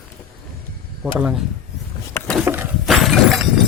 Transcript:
போட்டுடலாங்க.